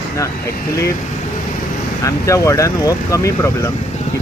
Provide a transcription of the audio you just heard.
ना, एक्चुली आमच्या वॉर्डान हो कमी प्रॉब्लम.